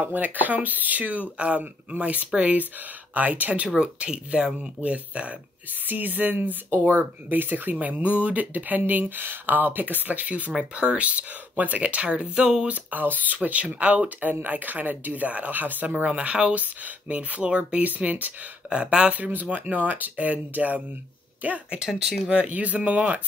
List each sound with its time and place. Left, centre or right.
0.1 s speech: right
10.6 s speech: right
12.4 s speech: centre
12.6 s speech: right
18.7 s speech: right
19.1 s speech: right
21.7 s speech: centre
22.3 s speech: right